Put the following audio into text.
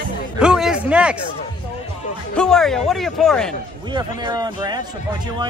Who is next? Who are you? What are you pouring? We are from Arrow and Branch, report your wine.